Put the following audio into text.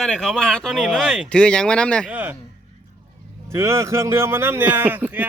เนี่ยเขามาหาตอนนี้เลย ถือหยังมานำเนี่ย เออถือเครื่องดื่มมานำเนี่ย